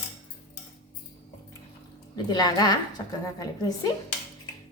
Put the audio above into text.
ఇదిలాగా చక్కగా కలిపేసి.